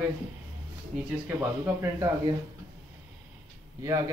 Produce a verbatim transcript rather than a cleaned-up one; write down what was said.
नीचे इसके बाजू का प्रिंट आ गया, ये आ गया।